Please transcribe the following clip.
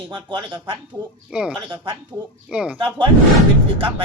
มาก่อนเลยก็พันถูก เออ ก่อนเลยก็พันถูก เออ ตาผัวเป็นซื้อกลับไป